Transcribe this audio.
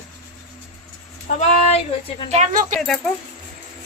সবাই রয়েছে এখানে। দেখো।